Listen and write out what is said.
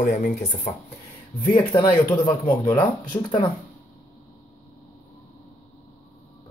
לימין כשפה. V הקטנה היא אותו דבר כמו הגדולה, פשוט קטנה.